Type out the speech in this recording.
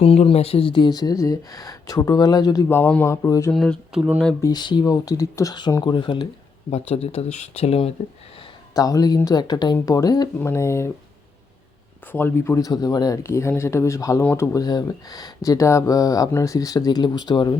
সুন্দর মেসেজ দিয়েছে যে ছোটোবেলায় যদি বাবা মা প্রয়োজনের তুলনায় বেশি বা অতিরিক্ত শাসন করে ফেলে বাচ্চাদের, তাদের ছেলে মেয়েদের, তাহলে কিন্তু একটা টাইম পরে মানে ফল বিপরীত হতে পারে আর কি। এখানে সেটা বেশ ভালো মতো বোঝা যাবে, যেটা আপনারা সিরিজটা দেখলে বুঝতে পারবেন।